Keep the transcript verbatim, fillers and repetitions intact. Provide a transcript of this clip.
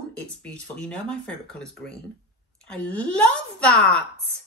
It's beautiful. You know my favourite colour is green. I love that.